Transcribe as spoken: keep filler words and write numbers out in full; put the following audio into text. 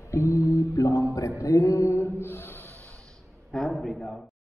Deep long breath in and breathe out.